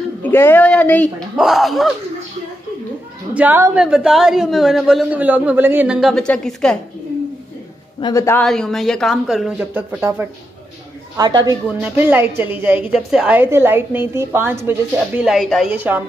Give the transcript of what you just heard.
गए हो या नहीं? जाओ, मैं बता रही हूँ, मैं वरना बोलूँगी व्लॉग में, बोलेंगे ये नंगा बच्चा किसका है। मैं बता रही हूँ, मैं ये काम कर लूँ जब तक फटाफट। आटा भी गूंदना है, फिर लाइट चली जाएगी। जब से आए थे लाइट नहीं थी, 5 बजे से अभी लाइट आई है शाम।